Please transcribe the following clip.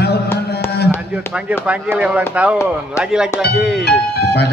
Lanjut, panggil-panggil yang ulang tahun. Lagi, lagi, lagi. Kepada.